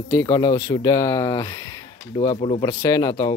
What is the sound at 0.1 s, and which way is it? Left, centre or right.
Speech, centre.